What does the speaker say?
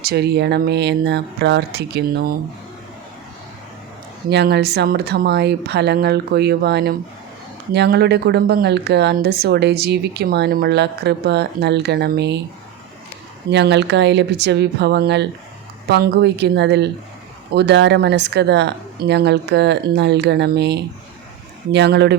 ചൊരിയണമേ എന്ന് പ്രാർത്ഥിക്കുന്നു. ഞങ്ങൾ സമൃദ്ധമായി ഫലങ്ങൾ കൊയ്യുവാനും ഞങ്ങളുടെ കുടുംബങ്ങൾക്ക് അന്തസ്സോടെ ജീവിക്കുവാനുമുള്ള കൃപ നൽകണമേ. ഞങ്ങൾക്കായി ലഭിച്ച വിഭവങ്ങൾ പങ്കുവയ്ക്കുന്നതിൽ ഉദാരമനസ്കത ഞങ്ങൾക്ക് നൽകണമേ. ഞങ്ങളുടെ